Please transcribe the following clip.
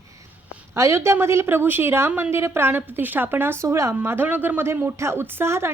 अयोध्यामधील प्रभू श्रीराम मंदिर प्राणप्रतिष्ठापना सोहळा माधवनगरमध्ये मोठ्या उत्साहात.